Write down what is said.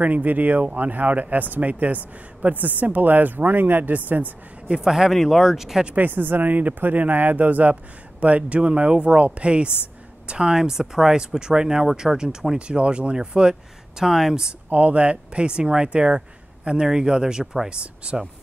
Training video on how to estimate this, but it's as simple as running that distance. If I have any large catch basins that I need to put in, I add those up, but doing my overall pace times the price, which right now we're charging $22 a linear foot, times all that pacing right there, and there you go, there's your price. So.